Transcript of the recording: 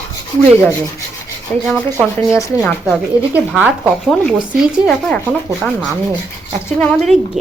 পুড়ে যাবে, তাই আমাকে কন্টিনিউয়াসলি নাড়তে হবে। এদিকে ভাত কখন বসিয়েছি দেখো, এখনও ফোটার নাম নেই। অ্যাকচুয়ালি আমাদের এই